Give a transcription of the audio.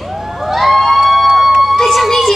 快唱一起。